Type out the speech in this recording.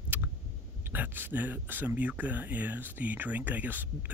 That's the Sambuca is the drink, I guess.